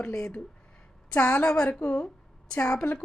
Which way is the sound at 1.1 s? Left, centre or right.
Left.